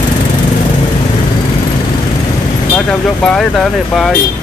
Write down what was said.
ដល់ចាំយកបាយតើនេះបាយ។